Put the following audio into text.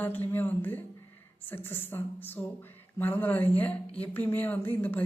எல்லாத்துலேயுமே வந்து சக்ஸஸ் தான். ஸோ மறந்துடாதீங்க. எப்பயுமே வந்து இந்த.